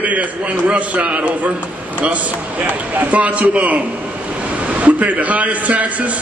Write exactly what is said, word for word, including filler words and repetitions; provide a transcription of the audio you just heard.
Has run roughshod over us far too long. We pay the highest taxes.